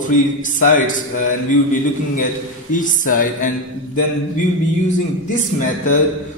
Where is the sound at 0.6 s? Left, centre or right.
Left.